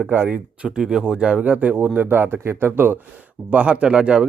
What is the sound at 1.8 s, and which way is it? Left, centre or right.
Speech, right.